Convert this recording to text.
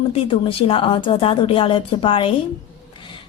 မသိသူမရှိလောက်အောင်ကျော်ကြားသူတယောက်လည်းဖြစ်ပါတယ်။